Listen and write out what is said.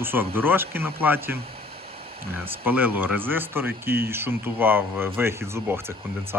Кусок дорожки на платі. Спалило резистор, який шунтував вихід з обох цих конденсаторів.